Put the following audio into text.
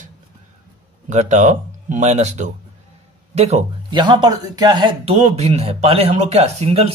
घटाओ -2। देखो यहां पर क्या है, दो भिन्न है। पहले हम लोग क्या सिंगल।